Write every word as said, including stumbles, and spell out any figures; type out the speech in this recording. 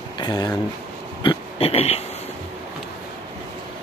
And.